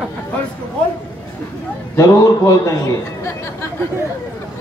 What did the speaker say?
जरूर खोल देंगे।